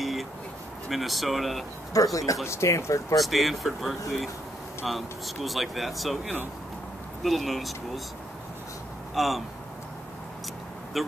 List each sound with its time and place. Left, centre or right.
0.0 s a sound: centre
0.8 s speech: centre
2.0 s speech: left
3.2 s speech: centre
9.1 s speech: centre
10.9 s speech: centre